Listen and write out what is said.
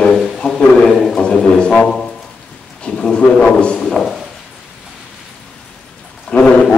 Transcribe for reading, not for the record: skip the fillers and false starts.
확대된 것에 대해서 깊은 후회를 하고 있습니다. 그러나 이